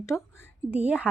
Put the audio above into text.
দিয়ে।